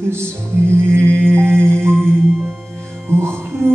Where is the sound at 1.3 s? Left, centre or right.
Right.